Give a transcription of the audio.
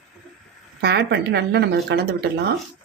இப்போ ஆட் பண்ணிட்டு நல்லா நம்ம அதை கலந்து விட்டுடலாம்.